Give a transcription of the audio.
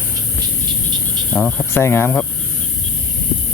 เอาครับใส่งามครับ